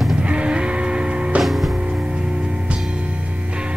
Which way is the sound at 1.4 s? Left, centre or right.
Centre.